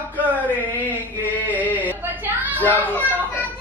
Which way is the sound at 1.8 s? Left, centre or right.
Right.